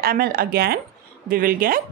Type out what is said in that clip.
ml again, we will get